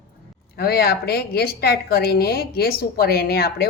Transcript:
હવે આપણે gas start કરીને ગેસ ઉપર એને આપણે